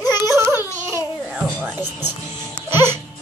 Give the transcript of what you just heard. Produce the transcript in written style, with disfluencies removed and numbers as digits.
Я не умею рисовать.